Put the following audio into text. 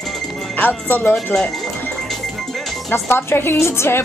Absolutely. Now stop checking the table.